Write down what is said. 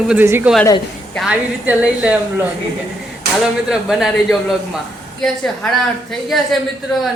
બધું શીખવાડે છે કે આવી રીતે લઈ લે એમ બ્લોગ. હાલો મિત્રો, બના રહેજો બ્લોગમાં. ગયા છે 8:30 થઈ ગયા છે મિત્રો.